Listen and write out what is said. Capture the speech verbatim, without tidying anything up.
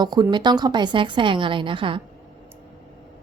คุณไม่ต้องเข้าไปแทรกแซงอะไรนะคะ